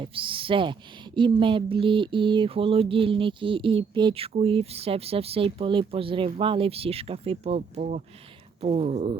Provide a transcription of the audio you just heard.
Все. І меблі, і холодильники, і печку, і все, все, все, і поли позривали, всі шкафи.